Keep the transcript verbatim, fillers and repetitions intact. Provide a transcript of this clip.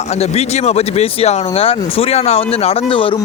அந்த பிஜிஎம்மை பற்றி பேசி ஆகணுங்க. சூர்யானா வந்து நடந்து வரும்.